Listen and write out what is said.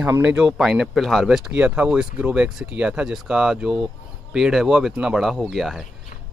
हमने जो pineapple harvest किया था वो इस ग्रो बैग से किया था, जिसका जो पेड़ है वो अब इतना बड़ा हो गया है।